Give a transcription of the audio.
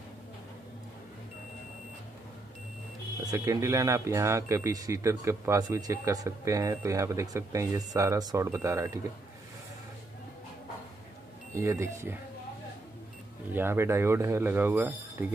Secondary line आप यहाँ capacitor के पास भी चेक कर सकते हैं। तो यहाँ पे देख सकते हैं ये सारा शॉर्ट बता रहा है, ठीक है। ये देखिए यहाँ पे डायोड है लगा हुआ, ठीक है।